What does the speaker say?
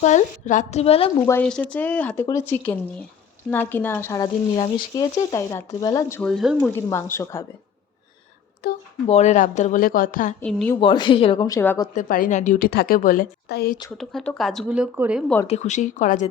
কাল রাত্রিবেলা বুবাই এসেছে হাতে করে চিকেন নিয়ে, না কি না সারাদিন নিরামিষ খেয়েছে, তাই রাত্রিবেলা ঝোল ঝোল মুরগির মাংস খাবে। তো বরের আবদার বলে কথা, এমনিও বরকে সেরকম সেবা করতে পারি না, ডিউটি থাকে বলে, তাই এই ছোটোখাটো কাজগুলো করে বরকে খুশি করা যেতে।